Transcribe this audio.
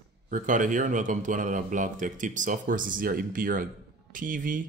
Ricardo here and welcome to another Blog Tech Tips. So of course this is your Imperial TV.